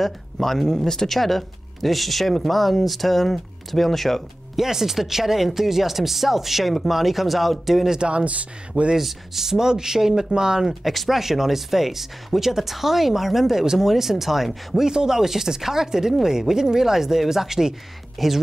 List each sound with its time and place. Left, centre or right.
0.0 s speech: centre
4.6 s speech: centre
8.0 s speech: right
8.9 s speech: centre
10.7 s speech: centre
14.9 s speech: centre
18.2 s speech: centre